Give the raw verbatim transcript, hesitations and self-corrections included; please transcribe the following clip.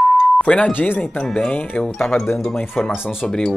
Foi na Disney também, eu tava dando uma informação sobre o